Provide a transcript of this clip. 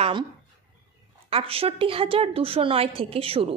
দাম 68,209 থেকে শুরু।